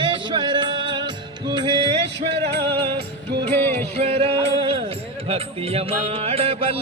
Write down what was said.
ಗುಹೇಶ್ವರ ಗುಹೇಶ್ವರ ಗುಹೇಶ್ವರ ಭಕ್ತಿಯ ಮಾಡಬಲ್ಲ.